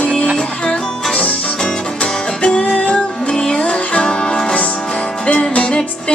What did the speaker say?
Me a house, build me a house. Then the next thing.